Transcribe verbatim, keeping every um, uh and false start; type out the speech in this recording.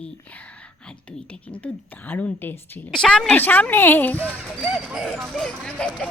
আর দইটা কিন্তু দারুণ টেস্ট ছিল। সামনে সামনে।